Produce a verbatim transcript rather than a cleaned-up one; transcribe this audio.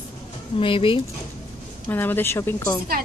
Maybe. Andamos de shopping con.